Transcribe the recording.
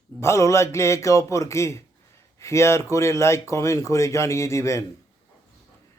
ভালো লাগলে একে অপরকে শেয়ার করে, লাইক কমেন্ট করে জানিয়ে দিবেন।